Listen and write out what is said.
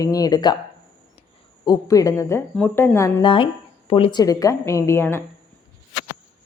പുഴുങ്ങിയെടുക്കാം. ഉപ്പിടുന്നത് മുട്ട നന്നായി പൊളിച്ചെടുക്കാൻ വേണ്ടിയാണ്.